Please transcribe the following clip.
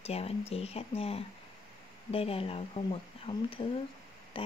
Chào anh chị khách nha. Đây là loại khô mực ống thước.